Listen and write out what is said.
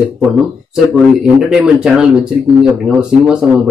Set பண்ணும். So இப்போ ஒரு என்டர்டைன்மெண்ட் சேனல் வச்சிருக்கீங்க அப்படின்னா, ஒரு சினிமா சம்மந்தப்பட்ட